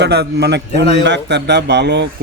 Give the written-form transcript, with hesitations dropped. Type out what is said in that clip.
মানে কোন ডাক্তারটা ভালো।